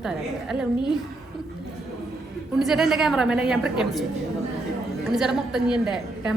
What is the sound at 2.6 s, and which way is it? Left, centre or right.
A woman's voice, centre.